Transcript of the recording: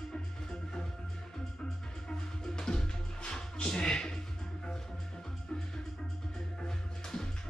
4.